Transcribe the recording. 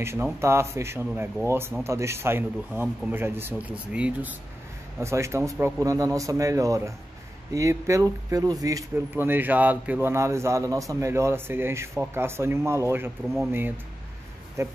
Gente não está fechando o negócio, não está saindo do ramo, como eu já disse em outros vídeos. Nós só estamos procurando a nossa melhora. E pelo visto, pelo planejado, pelo analisado, a nossa melhora seria a gente focar só em uma loja por um momento. Até